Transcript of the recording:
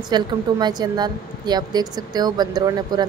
Welcome to my channel. ये आप देख सकते हो बंदरों ने पूरा।